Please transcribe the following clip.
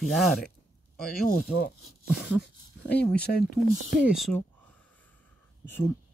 Filare, aiuto. Io mi sento un peso sul.